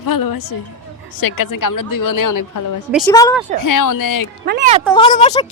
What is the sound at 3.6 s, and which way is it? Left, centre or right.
Speech, left.